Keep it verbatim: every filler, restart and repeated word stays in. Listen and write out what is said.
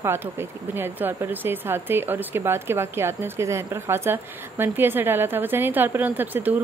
वफ़ात हो गई थी। बुनियादी तौर पर उसे इस हादसे और उसके बाद के वाक़यात ने उसके जहन पर खासा मनफी असर डाला था। वह ज़हनी तौर पर उन सबसे दूर।